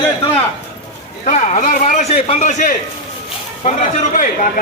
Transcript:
चला चला, 1000, 1200, 1500, 1500 रुपये.